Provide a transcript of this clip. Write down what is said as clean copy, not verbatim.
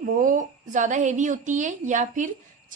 वो ज़्यादा हेवी होती है या फिर।